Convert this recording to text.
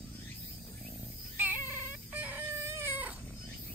(no speech)